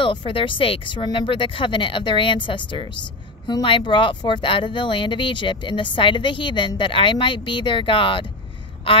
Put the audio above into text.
For their sakes remember the covenant of their ancestors, whom I brought forth out of the land of Egypt in the sight of the heathen, that I might be their God. I